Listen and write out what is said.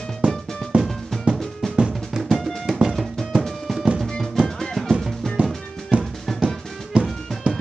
(no speech)